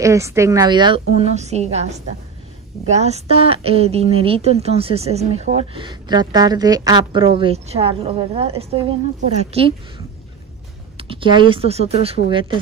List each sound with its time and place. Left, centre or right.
0.0 s a woman's voice: centre
11.0 s a woman's voice: right